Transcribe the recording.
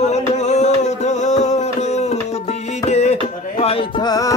ধীরে পাইথা।